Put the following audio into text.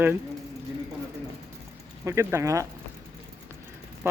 Yung uniform natin, no? Maganda nga.